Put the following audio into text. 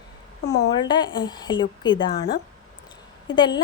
മോളുടെ ലുക്ക് ഇതാണ്. ഇതെല്ലാം.